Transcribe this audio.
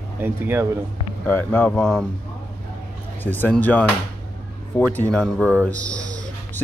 Anything you have, you know? All right, I have say St. John 14 and verse